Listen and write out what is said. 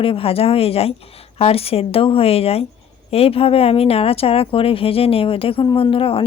ভাজা হয়ে যায় আর সেদ্ধও হয়ে যায়। এইভাবে আমি নাড়াচাড়া করে ভেজে নেব। দেখুন বন্ধুরা, অনেক।